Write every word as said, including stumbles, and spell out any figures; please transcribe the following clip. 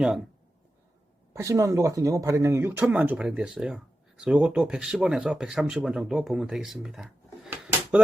팔십 년도 같은 경우 발행량이 육천만 주 발행됐어요. 그래서 요것도 백십 원에서 백삼십 원 정도 보면 되겠습니다.